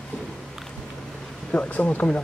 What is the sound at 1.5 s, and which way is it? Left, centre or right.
Speech, left.